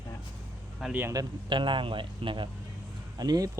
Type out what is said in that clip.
นะมาเรียงด้านล่างไว้นะครับ อันนี้